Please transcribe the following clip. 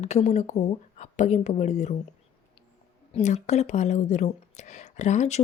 ఖడ్గమునకు అప్పగింపబడుదురు, నక్కల పాలవుదురు. రాజు.